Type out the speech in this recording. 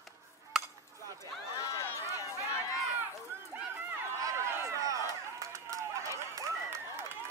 Get down, get down, get down.